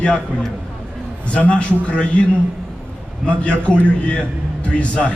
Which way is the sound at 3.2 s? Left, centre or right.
Left.